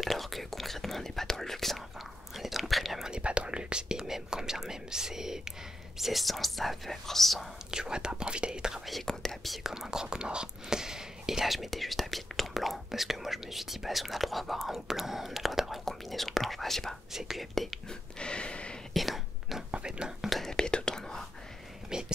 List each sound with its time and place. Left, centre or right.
0.0 s speech: centre
2.0 s speech: centre
3.2 s speech: right
3.9 s speech: centre
7.7 s speech: centre
8.7 s speech: centre
9.0 s speech: centre
9.6 s speech: centre
17.1 s speech: centre
17.8 s a sound: left
18.9 s speech: centre
19.9 s speech: centre
20.4 s whispering: centre
21.9 s speech: centre